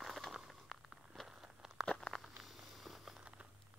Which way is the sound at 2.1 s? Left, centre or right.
Centre.